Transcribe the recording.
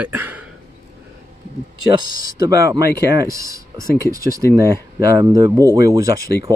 Just about make it out. I think it's just in there. The waterwheel was actually quite